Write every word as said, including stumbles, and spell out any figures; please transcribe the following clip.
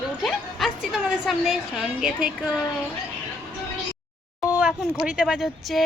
উঠে আসছি তোমাদের সামনে, সঙ্গে থেকো। ও এখন ঘড়িতে বাজে হচ্ছে।